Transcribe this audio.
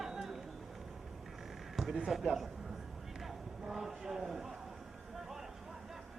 55.